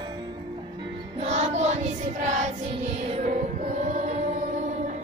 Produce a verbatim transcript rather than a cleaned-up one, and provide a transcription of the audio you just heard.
Ну а помните, протяни руку.